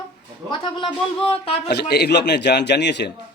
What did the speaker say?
কথাগুলো বলবো, তারপর আচ্ছা, এগুলো আপনি জানিয়েছেন?